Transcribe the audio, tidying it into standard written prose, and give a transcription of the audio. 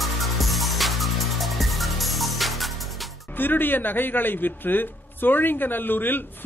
திருடிய நகைகளை விற்று சோழிங்கநல்லூரில்